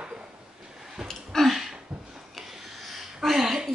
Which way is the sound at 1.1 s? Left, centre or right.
Centre.